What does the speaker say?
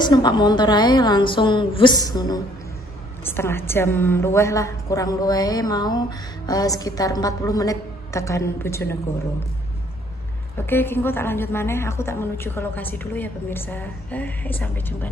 Numpak motor ae langsung wus ngono. Setengah jam luweh lah, kurang luweh mau sekitar 40 menit tekan Bojonegoro. Oke, kingko tak lanjut maneh, aku tak menuju ke lokasi dulu ya, pemirsa. Sampai jumpa.